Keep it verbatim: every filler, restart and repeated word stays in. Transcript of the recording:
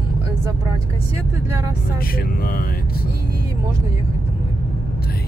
Забрать кассеты для рассады. Начинается. И можно ехать домой. Да.